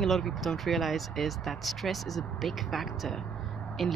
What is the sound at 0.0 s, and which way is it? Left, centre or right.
Speech, centre.